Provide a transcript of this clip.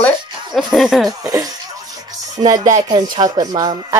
Not that kind of chocolate, Mom.